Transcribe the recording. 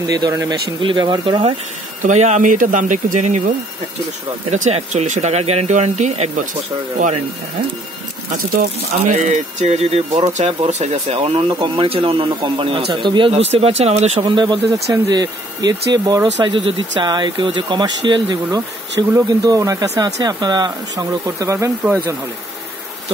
এই ধরনের মেশিনগুলি ব্যবহার করা হয়। তো ভাইয়া আমি এটার দামটা একটু জেনে নিব। 4100 টাকা। এটা হচ্ছে 4100 টাকার গ্যারান্টি ওয়ারেন্টি 1 বছর ওয়ারেন্টি। হ্যাঁ আচ্ছা, তো আমি এর চেয়ে যদি বড় চাই বড় সাইজ আছে, অন্য অন্য কোম্পানি ছিল, অন্য অন্য কোম্পানি। আচ্ছা, তো ভিউয়ার্স বুঝতে পারছেন আমাদের স্বপন ভাই বলতে চাচ্ছেন যে এর চেয়ে বড় সাইজও যদি চায় কেউ, যে কমার্শিয়াল যেগুলো, সেগুলো কিন্তু ওনার কাছে আছে, আপনারা সংগ্রহ করতে পারবেন প্রয়োজন হলে। তো।